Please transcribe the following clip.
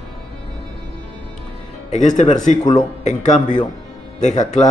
En este versículo, en cambio, deja claro